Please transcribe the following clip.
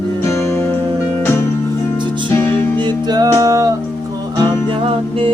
ချစ်ခြင်းမေတ္တာ ခွန်အားများနှင